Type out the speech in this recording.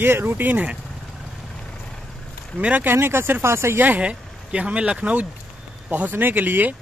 ये रूटीन है। मेरा कहने का सिर्फ आशय यह है कि हमें लखनऊ पहुंचने के लिए।